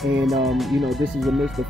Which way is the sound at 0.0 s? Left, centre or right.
Centre.